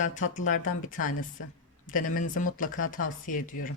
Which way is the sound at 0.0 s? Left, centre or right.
Left.